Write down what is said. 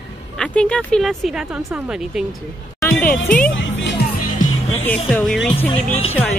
I think I feel I see that on somebody thing too. And dirty? Okay, so we're reaching the beach shortly.